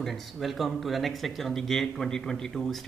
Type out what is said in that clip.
Students, welcome to the next lecture on the GATE 2022.